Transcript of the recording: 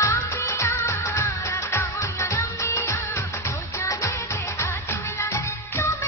(no speech)